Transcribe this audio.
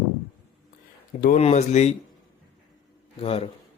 दोन मजली घर.